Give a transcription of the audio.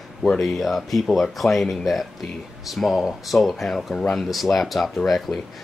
where the people are claiming that the small solar panel can run this laptop directly.